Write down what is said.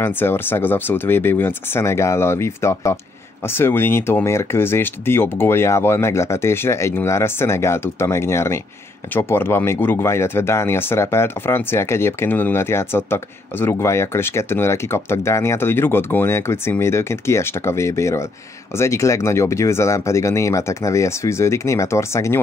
Franciaország az abszolút VB újonc Szenegállal vívta. A szöuli nyitómérkőzést Diop góljával meglepetésre 1-0-ra Szenegál tudta megnyerni. A csoportban még Uruguay, illetve Dánia szerepelt, a franciák egyébként 0-0-t játszottak az uruguayiakkal és 2-0-ra kikaptak Dániától, így rugott gól nélkül címvédőként kiestek a VB-ről. Az egyik legnagyobb győzelem pedig a németek nevéhez fűződik, Németország.